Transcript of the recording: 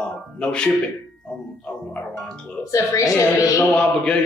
No shipping on our wine club. So free shipping. And there's no obligation.